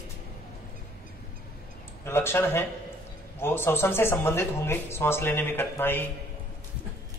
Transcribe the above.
जो लक्षण हैं वो श्वसन से संबंधित होंगे, श्वास लेने में कठिनाई।